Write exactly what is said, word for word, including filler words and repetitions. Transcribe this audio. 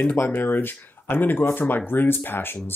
End my marriage. I'm gonna go after my greatest passions.